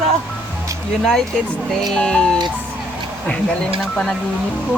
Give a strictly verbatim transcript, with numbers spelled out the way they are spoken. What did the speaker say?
United States. Ang galing ng panaginip ko.